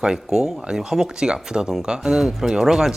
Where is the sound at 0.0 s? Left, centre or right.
Centre.